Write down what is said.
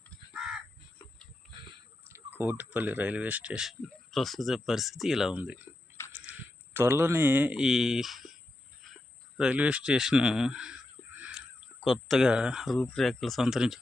Kotipalli railway station ప్రస్తుత పరిస్థితి ఇలా ఉంది. త్వరలోనే ఈ రైల్వే స్టేషన్ కొత్తగా రూపురేఖలు సంతరించు.